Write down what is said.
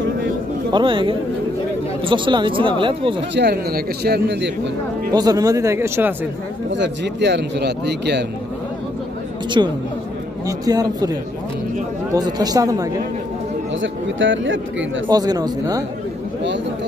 Bormang aka. Buzoqchalarni nechadan qilyapti bozor? 3,5dan aka, 3,5dan deyapman. Bozor nima dedi aka, uchalasi? Bozor 7,5 so'radi, 2,5. Uchovini 7,5 so'rayapti. Bozor tashladimi aka? Hozir ko'tarilyapti endi. Ozgina ozgina. Oldin.